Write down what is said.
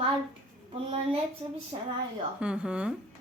Bunların hepsi bir senaryo. Hı.